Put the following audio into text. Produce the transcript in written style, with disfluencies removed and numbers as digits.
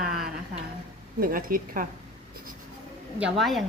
นะคะ 1 อาทิตย์ค่ะ อย่าว่าอย่าง